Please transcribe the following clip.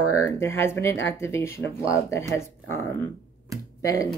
There has been an activation of love that has been